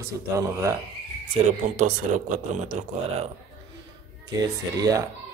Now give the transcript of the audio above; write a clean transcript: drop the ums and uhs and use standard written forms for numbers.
Resultado nos da 0.04 metros cuadrados, que sería